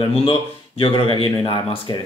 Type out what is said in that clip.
Del mundo. Yo creo que aquí no hay nada más que decir.